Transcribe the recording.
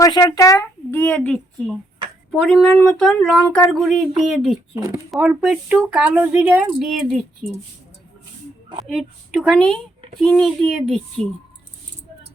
মশলাটা দিয়ে দিচ্ছি। পরিমাণ মতন লঙ্কার গুঁড়ি দিয়ে দিচ্ছি। অল্প একটু কালো জিরে দিয়ে দিচ্ছি। একটুখানি চিনি দিয়ে দিচ্ছি।